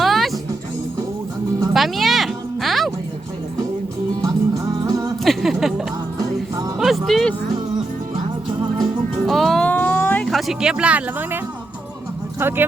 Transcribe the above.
สปาเมียเอ้า What's this? โอ้ย เขาสิเก็บร้านแล้วมั้งเนี่ย เขาเก็บ